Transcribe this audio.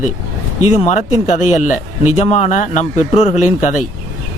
இது மரத்தின் கதை அல்ல, நிஜமான நம் பெற்றோர்களின் கதை.